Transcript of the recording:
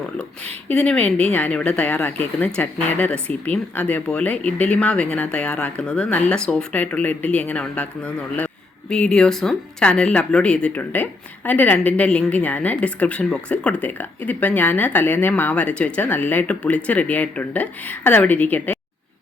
ഉള്ളൂ. ഇതിനു വേണ്ടി ഞാനിവിടെ തയ്യാറാക്കിയേക്കുന്ന ചട്നിയുടെ റെസിപ്പിയും അതേപോലെ ഇഡ്ഡലി മാവ് എങ്ങനെയാണ് തയ്യാറാക്കുന്നത്, നല്ല സോഫ്റ്റായിട്ടുള്ള ഇഡ്ഡലി എങ്ങനെ ഉണ്ടാക്കുന്നതെന്നുള്ള വീഡിയോസും ചാനലിൽ അപ്ലോഡ് ചെയ്തിട്ടുണ്ട്. അതിന്റെ രണ്ടിന്റെ ലിങ്ക് ഞാൻ ഡിസ്ക്രിപ്ഷൻ ബോക്സിൽ കൊടുത്തേക്കാം. ഇതിപ്പം ഞാൻ തലേന്നേ മാവ് അരച്ച് വെച്ചാൽ നല്ലതായിട്ട് പുളിച്ച് റെഡിയായിട്ടുണ്ട്. അതവിടെ ഇരിക്കട്ടെ.